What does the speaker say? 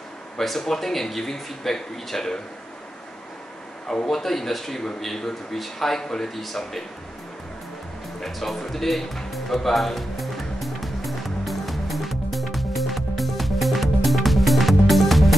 By supporting and giving feedback to each other, our water industry will be able to reach high quality someday. That's all for today. Bye-bye.